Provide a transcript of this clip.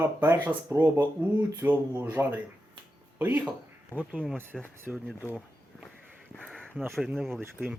Перша спроба у цьому жанрі. Поїхали! Готуємося сьогодні до нашої невеличкої.